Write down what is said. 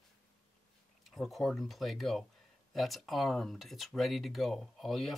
Record and play go. That's armed. It's ready to go. All you have